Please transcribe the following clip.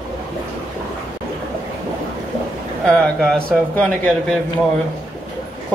Alright guys, so I've gone to get a bit more.